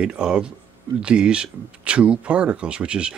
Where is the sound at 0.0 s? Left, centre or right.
Centre.